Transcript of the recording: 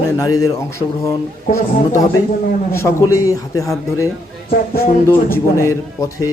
নারীদের অংশগ্রহণ সমুন্নত হবে। সকলেই হাতে হাত ধরে সুন্দর জীবনের পথে।